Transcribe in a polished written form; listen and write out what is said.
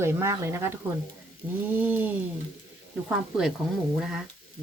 ปื่อยมากเลยนะคะ ทุกคน นี่ ดูความเปื่อยของหมูนะคะ